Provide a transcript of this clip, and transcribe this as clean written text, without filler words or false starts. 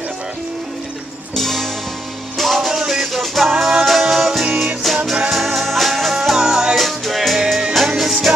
All the leaves are brown. All the leaves are brown. And the sky is gray. And the sky.